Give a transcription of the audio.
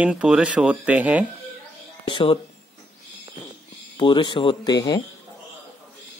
पुरुष होते हैं, पुरुष होते हैं।